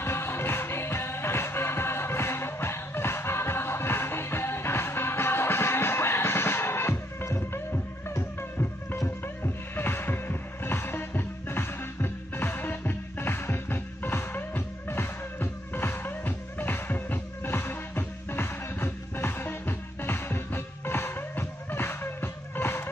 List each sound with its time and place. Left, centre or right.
0.0 s music: left
9.2 s music: left